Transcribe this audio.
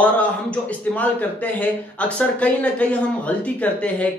और हम जो इस्तेमाल करते हैं अक्सर कहीं ना कहीं हम गलती करते हैं।